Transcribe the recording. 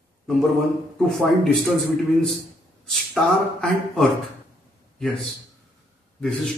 Number 1, to find distance between star and earth. Yes, this is